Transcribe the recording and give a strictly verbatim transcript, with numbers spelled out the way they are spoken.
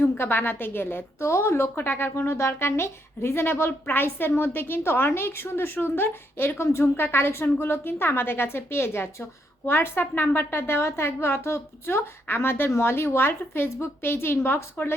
ঝুমকা বানাতে গেলে তো লক্ষ টাকার কোনো দরকার নেই। রিজনেবল প্রাইসের মধ্যে কিন্তু অনেক সুন্দর সুন্দর এরকম ঝুমকা কালেকশনগুলো কিন্তু আমাদের কাছে পেয়ে যাচ্ছ। হোয়াটসঅ্যাপ নাম্বারটা দেওয়া থাকবে, অথচ আমাদের মলি ওয়ার্ল্ড ফেসবুক পেজে ইনবক্স করলে।